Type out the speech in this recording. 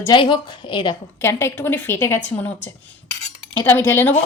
যাই হোক, এই দেখো ক্যানটা একটুখানি ফেটে গেছে মনে হচ্ছে, এটা আমি ঢেলে নেবো।